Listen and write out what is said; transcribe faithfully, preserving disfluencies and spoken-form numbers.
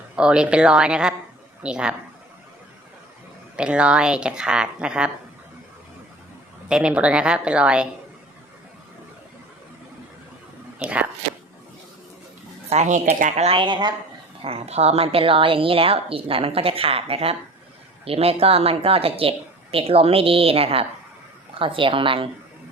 โอลิงเป็นรอยนะครับ นี่ครับ เป็นรอยจะขาดนะครับ เต็มไปหมดเลยนะครับ เป็นรอย นี่ครับ สาเหตุเกิดจากอะไรนะครับอาพอมันเป็นรอยอย่างนี้แล้ว อีกหน่อยมันก็จะขาดนะครับ หรือไม่ก็มันก็จะเจ็บปิดลมไม่ดีนะครับ ข้อเสียของมัน